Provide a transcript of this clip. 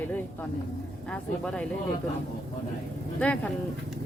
เลยตอนนี้หาซื้อบ่ได้เลยเลขตัวนี้ แต่คัน